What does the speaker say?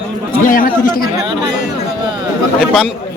আমার 30 টাকা। এই পান।